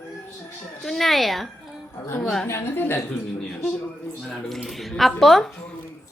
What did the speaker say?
ചുന്നായ. അപ്പോൾ.